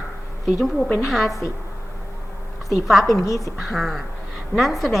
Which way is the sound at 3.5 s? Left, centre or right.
Centre.